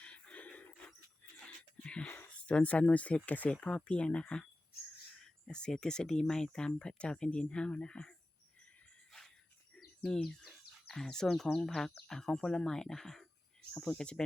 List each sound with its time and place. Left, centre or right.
0.0 s a sound: left
1.8 s a sound: left
2.2 s speech: left
9.7 s bird: centre
10.8 s speech: centre
13.9 s speech: centre